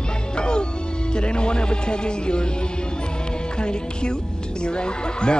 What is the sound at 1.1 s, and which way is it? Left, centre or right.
A man's voice, left.